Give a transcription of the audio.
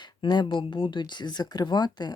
Небо будуть закривати.